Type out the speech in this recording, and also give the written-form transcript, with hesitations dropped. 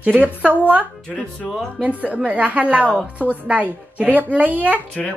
ជម្រាបសួរ ជម្រាបសួរ Means hello សួស្តីជម្រាបលា។ ជម្រាប។